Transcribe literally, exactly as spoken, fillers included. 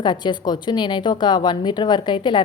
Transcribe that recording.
Cut చేసుకోవచ్చు. నేనైతే ఒక వన్ మీటర్ వరకు అయితే ఇలా.